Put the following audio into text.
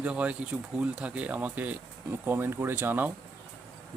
হয়, কিছু ভুল থাকে, আমাকে কমেন্ট করে জানাও।